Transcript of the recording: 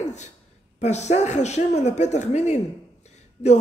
פסח השם על הפתח מינין.